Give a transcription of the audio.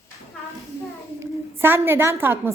Sen neden takmasın?